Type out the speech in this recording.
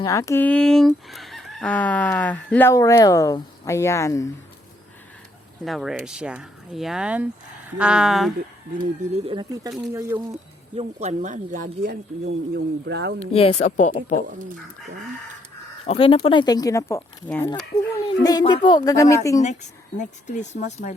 Ang aking laurel. Ayan. Laurel siya. Ayan. Binibili. Nakita niyo yung kwan man, lagi yan, yung brown. Yes, opo, opo. Ito ang kwan. Okay na po, Nay. Thank you na po. Ayan. Anak, kunin mo pa. Hindi po, gagamitin. Para next Christmas may